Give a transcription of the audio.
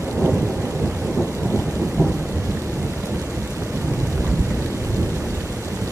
(no speech)